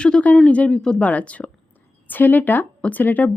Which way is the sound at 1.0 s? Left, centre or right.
Left.